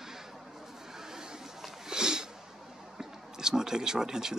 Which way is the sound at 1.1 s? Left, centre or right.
Centre.